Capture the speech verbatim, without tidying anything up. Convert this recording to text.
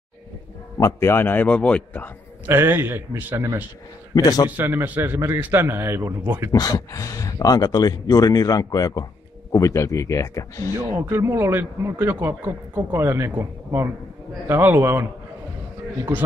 Matti aina ei voi voittaa. Ei, ei missään nimessä. Ei Mitäs ot- missään nimessä esimerkiksi tänään ei voinut voittaa. Ankat oli juuri niin rankkoja kuin kuviteltiinkin ehkä. Joo, kyllä mulla oli mulla joko, koko ajan niin kuin, mä oon, tämä alue on, niin kuin.